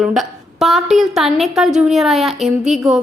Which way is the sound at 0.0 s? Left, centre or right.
Centre.